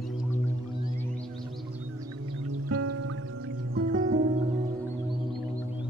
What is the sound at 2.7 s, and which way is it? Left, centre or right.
Music, right.